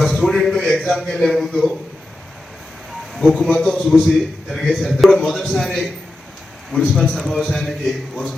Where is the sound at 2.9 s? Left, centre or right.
Centre.